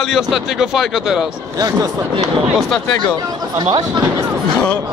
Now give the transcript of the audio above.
Ostatniego fajka teraz. Jak to ostatniego? Ostatniego. A masz? No.